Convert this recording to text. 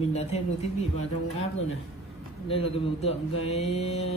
Mình đã thêm được thiết bị vào trong app rồi này. Đây là cái biểu tượng cái.